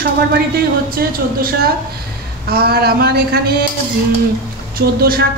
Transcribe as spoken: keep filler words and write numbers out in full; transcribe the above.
সবার বাড়িতেই হচ্ছে চোদ্দো শাক, আর আমার এখানে চোদ্দো শাক।